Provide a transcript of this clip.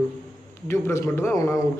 Zoo press மட்டும் தான் நான் உங்களுக்கு.